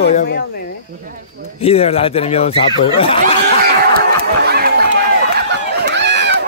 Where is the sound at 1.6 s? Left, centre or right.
Centre.